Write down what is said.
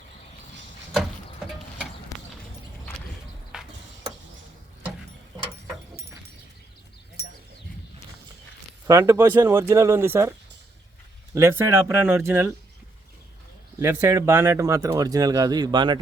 Front position original ఉంది sir. Left side apron original, left side bonnet మాత్రం original కాదు. ఇది బానట్.